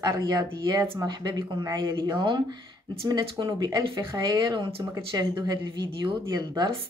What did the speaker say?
الرياضيات. مرحبا بكم معايا اليوم، نتمنى تكونوا بألف خير وأنتم كتشاهدوا هذا الفيديو ديال درس.